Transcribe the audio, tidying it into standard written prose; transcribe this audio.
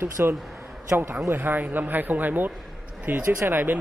Tucson trong tháng 12 năm 2021. Thì chiếc xe này bên